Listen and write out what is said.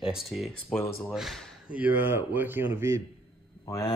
S tier. Spoilers alert. You're working on a vid. I